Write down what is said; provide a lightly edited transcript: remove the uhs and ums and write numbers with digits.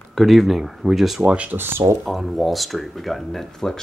Good evening. We just watched Assault on Wall Street. We got Netflix.